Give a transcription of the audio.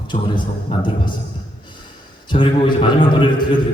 걱정을 해서 만들어봤습니다. 자, 그리고 이제 마지막 노래를 들려드릴.